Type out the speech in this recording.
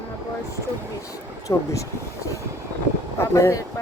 আমার বয়স 24। 24। জি। আপনি?